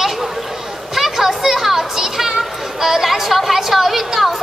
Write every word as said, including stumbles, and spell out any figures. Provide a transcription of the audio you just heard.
他可是哈吉他、呃篮球、排球运动。